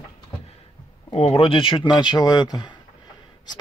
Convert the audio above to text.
О, вроде чуть начало это.